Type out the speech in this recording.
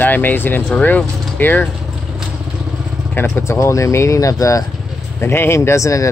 iMazing in Peru here. Kind of puts a whole new meaning of the name, doesn't it?